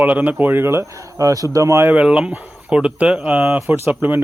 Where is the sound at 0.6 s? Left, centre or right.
Right.